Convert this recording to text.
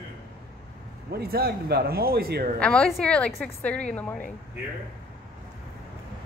What are you talking about? I'm always here early. I'm always here at like 6:30 in the morning. Here?